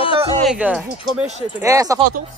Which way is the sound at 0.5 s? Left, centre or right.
Centre.